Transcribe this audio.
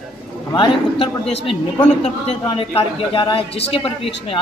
हमारे उत्तर प्रदेश में निपुण उत्तर प्रदेश बनाने का कार्य किया जा रहा है, जिसके परिप्रेक्ष्य में।